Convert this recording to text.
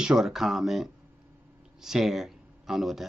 Sure to comment, share. I don't know what the